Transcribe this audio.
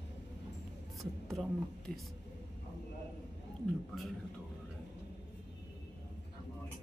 1729।